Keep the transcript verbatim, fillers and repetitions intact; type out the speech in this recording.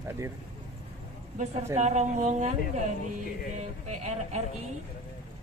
Hadir. Beserta rombongan dari D P R R I.